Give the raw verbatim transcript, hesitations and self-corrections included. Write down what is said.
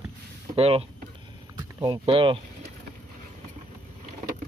Bel, tompel.